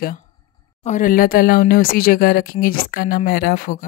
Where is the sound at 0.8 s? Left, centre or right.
Left.